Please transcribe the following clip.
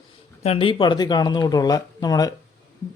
രണ്ട് ഈ പടത്തിൽ കാണുന്ന കൂട്ടുള്ള നമ്മുടെ.